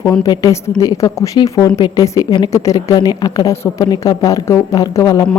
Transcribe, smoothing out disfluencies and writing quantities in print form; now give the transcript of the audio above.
Phone పెట్టేస్తుంది. ఇక ఖుషి phone పెట్టేసి వెనక్కి తిరగగానే అక్కడ సుపర్ణిక, భార్గవ్ వాళ్ళమ్మ.